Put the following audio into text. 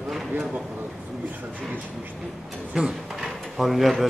Diyarbakır'da bizim bir felci geçirmişti. Değil mi? Halil'e.